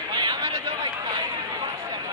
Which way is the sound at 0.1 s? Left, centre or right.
Right.